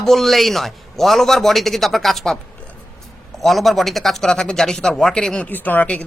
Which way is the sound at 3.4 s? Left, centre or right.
Centre.